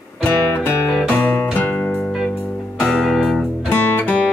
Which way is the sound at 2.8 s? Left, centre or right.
Centre.